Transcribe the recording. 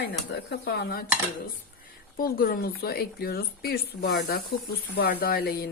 Kaynadı. Kapağını açıyoruz. Bulgurumuzu ekliyoruz. Bir su bardağı, kuplu su bardağıyla yine.